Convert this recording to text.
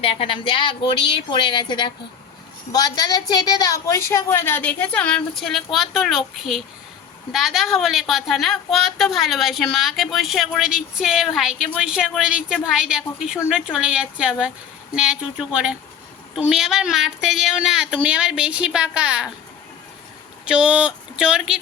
দেখালাম, যা গড়িয়ে পড়ে গেছে দেখো। বড়দাদা চেটে দাও, পরিষ্কার করে দাও। দেখেছো আমার ছেলে কত লক্ষ্মী, দাদা বলে কথা না, কত ভালোবাসে। মাকে পরিষ্কার করে দিচ্ছে, ভাইকে পরিষ্কার করে দিচ্ছে। ভাই দেখো কি সুন্দর চলে যাচ্ছে আবার ন্যাচ উঁচু করে। তুমি আবার মারতে যেও না, তুমি আবার বেশি পাকা। চোর কি।